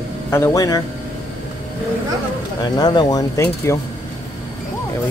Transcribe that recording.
Another winner. Another one. Thank you. Here we